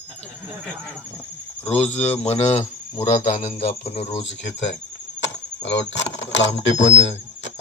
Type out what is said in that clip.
रोज मन मुराद आनंद आपण रोज घेत आहे. मला वाटतं लहामटे पण.